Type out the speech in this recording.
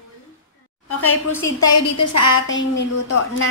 Okay, proceed tayo dito sa ating niluto na.